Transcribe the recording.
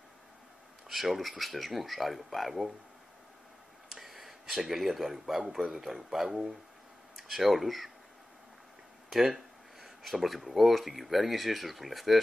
Σε όλους τους θεσμούς, Άρειο Πάγο, εισαγγελία του Αρείου Πάγου, πρόεδρο του Αρείου Πάγου, σε όλους και στον Πρωθυπουργό, στην κυβέρνηση, στους βουλευτές.